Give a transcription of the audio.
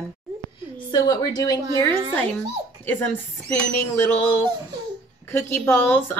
So what we're doing here is I'm spooning little cookie balls.